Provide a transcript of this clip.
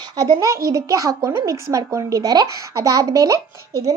ಅದನ್ನು ಇದಕ್ಕೆ ಹಾಕ್ಕೊಂಡು ಮಿಕ್ಸ್ ಮಾಡ್ಕೊಂಡಿದ್ದಾರೆ. ಅದಾದಮೇಲೆ ಇದನ್ನು.